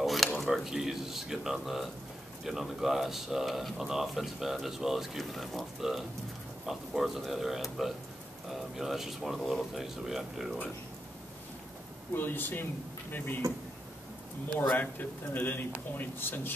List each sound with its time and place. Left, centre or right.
0.0 s a sound: centre
0.5 s speech: centre
12.2 s a man's voice: left
14.7 s a man's voice: left